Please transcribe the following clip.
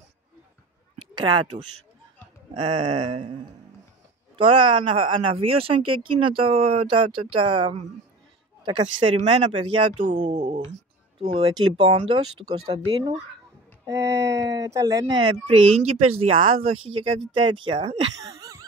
κράτους. Τώρα αναβίωσαν και εκείνα τα καθυστερημένα παιδιά του εκλιπόντος, του Κωνσταντίνου, τα λένε πρίγκιπες, διάδοχοι και κάτι τέτοια.